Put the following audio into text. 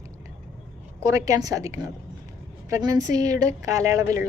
കുറയ്ക്കാൻ സാധിക്കുന്നത്. പ്രഗ്നൻസിയുടെ കാലയളവിലുള്ള.